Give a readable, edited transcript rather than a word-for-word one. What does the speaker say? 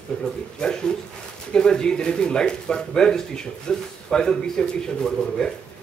Preferably wear shoes. You can wear jeans, anything light, but wear this t-shirt. This Pfizer BeSafe t-shirt you are going to wear.